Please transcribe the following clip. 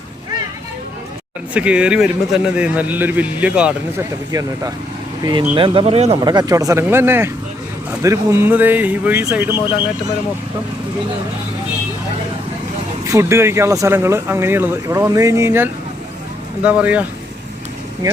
Friends കയറി വരുമ്പോൾ തന്നെ ദേ നല്ലൊരു വലിയ ഗാർഡൻ സെറ്റപ്പൊക്കെയാണ് കേട്ടോ. പിന്നെ എന്താ പറയുക, നമ്മുടെ കച്ചവട സ്ഥലങ്ങൾ തന്നെ. അതൊരു കുന്ന് ദേ ഈ സൈഡ് മുതൽ അങ്ങേറ്റം വരെ മൊത്തം ഇത് തന്നെയാണ്. ഫുഡ് കഴിക്കാനുള്ള സ്ഥലങ്ങൾ അങ്ങനെയുള്ളത്. ഇവിടെ വന്നു കഴിഞ്ഞ് കഴിഞ്ഞാൽ എന്താ പറയുക, ഇങ്ങനെ.